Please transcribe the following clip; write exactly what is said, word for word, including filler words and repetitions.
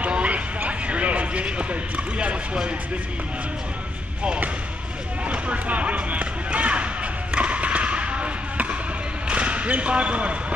Don, Green and Jenny. Okay, we haven't played Vicky, Paul. First time doing that. Ten five one.